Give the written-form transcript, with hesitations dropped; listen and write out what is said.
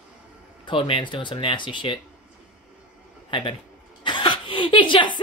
Codeman's doing some nasty shit. Hi, buddy. He just